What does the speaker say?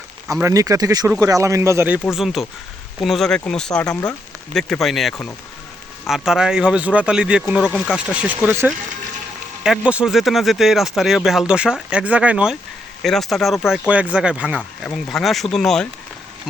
আমরা নিকরা থেকে শুরু করে আলামিন বাজার এই পর্যন্ত কোনো জায়গায় কোনো চার্ট আমরা দেখতে পাইনি এখনও। আর তারা এইভাবে জোড়াতালি দিয়ে কোনো রকম কাজটা শেষ করেছে। এক বছর যেতে না যেতে এই রাস্তার এই বেহাল দশা। এক জায়গায় নয়, এই রাস্তাটা আরও প্রায় কয়েক জায়গায় ভাঙা, এবং ভাঙা শুধু নয়।